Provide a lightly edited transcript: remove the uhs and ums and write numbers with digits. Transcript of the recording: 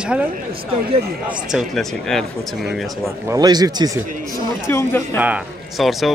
شحال؟ 36. 36800 تبارك الله. الله يجيب التيسير. صورتيهم دابا. صورتهم.